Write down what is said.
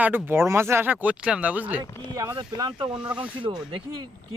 একটু বড় মাছের আশা করছিলাম দা, বুঝলে? কি আমাদের প্ল্যান তো অন্যরকম ছিল, দেখি কি।